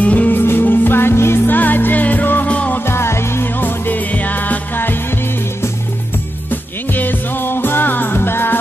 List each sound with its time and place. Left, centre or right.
0.0 s music: left
0.4 s music: left
1.6 s music: left
2.8 s music: left
6.5 s music: left